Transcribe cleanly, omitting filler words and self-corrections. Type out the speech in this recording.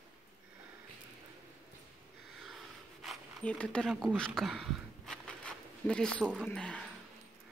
Нет, это рогожка нарисованная.